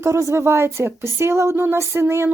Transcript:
Розвивається, як посіяла одну насінину.